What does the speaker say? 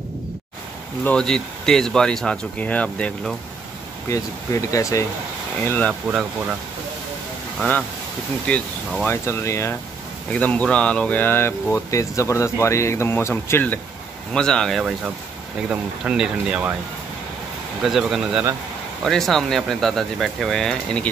लो जी, तेज़ बारिश आ चुकी है, अब देख लो पेड़ कैसे हिल रहा है पूरा का पूरा, है ना। कितनी तेज़ हवाएं चल रही हैं, एकदम बुरा हाल हो गया है। बहुत तेज़ ज़बरदस्त बारिश, एकदम मौसम चिल्ड, मज़ा आ गया भाई साहब, एकदम ठंडी ठंडी हवाएं, गजब का नज़ारा। और ये सामने अपने दादाजी बैठे हुए हैं, इनकी।